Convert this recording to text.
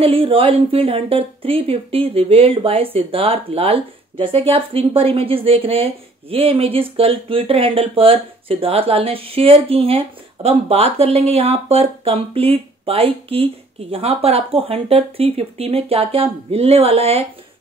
Finally Royal Enfield Hunter 350 revealed by Siddharth Lal. जैसे कि आप स्क्रीन पर इमेजेस देख रहे हैं, ये इमेजेस कल ट्विटर हैंडल पर सिद्धार्थ लाल ने शेयर की हैं। अब हम बात कर लेंगे यहाँ पर कंप्लीट बाइक की कि यहाँ पर आपको हंटर 350 में क्या क्या मिलने वाला है।